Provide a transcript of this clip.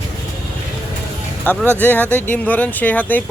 আপনারা যে হাতেই ডিম ধরেন সেই হাতেই।